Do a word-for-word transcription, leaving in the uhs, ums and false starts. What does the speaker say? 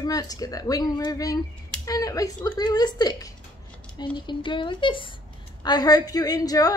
To get that wing moving, and it makes it look realistic. And you can go like this. I hope you enjoy.